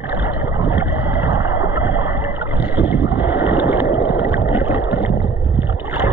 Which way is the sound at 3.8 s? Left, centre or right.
Left.